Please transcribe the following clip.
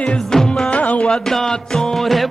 زما ودا تورې.